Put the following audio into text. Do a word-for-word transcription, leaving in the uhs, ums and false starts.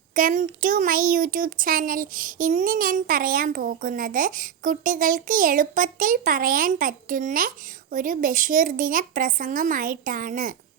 Welcome to my YouTube channel. ഇന്ന് ഞാൻ പറയാൻ പോകുന്നത് കുട്ടികൾക്ക് എളുപ്പത്തിൽ പറയാൻ പറ്റുന്ന ഒരു ബഷീർ ദിന പ്രസംഗമായിട്ടാണ്.